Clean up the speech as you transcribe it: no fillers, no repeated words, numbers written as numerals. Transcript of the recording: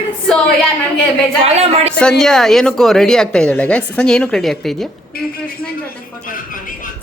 So yeah, ನನಗೆ ಬೇಜಾರು. ಸಂಧ್ಯಾ ಏನಕ್ಕೂ ready ಆಗ್ತಾ ಇದ್ದಾಳೆ ಗೈಸ್. ಸಂಧ್ಯಾ, ಏನಕ್ಕೆ ರೆಡಿ ಆಗ್ತಾ ಇದೆಯಾ? ಕೃಷ್ಣನ್ ಜೊತೆ ಫೋಟೋ.